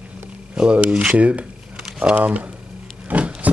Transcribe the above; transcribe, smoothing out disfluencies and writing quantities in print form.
Hello YouTube. So